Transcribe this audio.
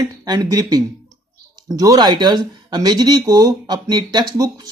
And gripping. जो writers imagery को अपनी टेक्स्ट बुक।